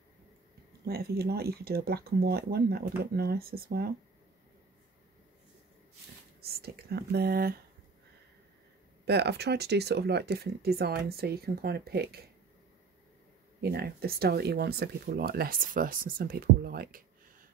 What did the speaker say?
Whatever you like. You could do a black and white one, that would look nice as well. Stick that there. But I've tried to do sort of like different designs so you can kind of pick, you know, the style that you want. Some people like less fuss and some people like